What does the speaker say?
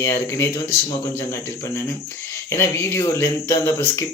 இருக்குது. நேற்று வந்து சும்மா கொஞ்சம் காட்டியிருப்பேன் நான். ஏன்னா வீடியோ லென்த்தாக இருந்தால் அப்புறம் ஸ்கிப்.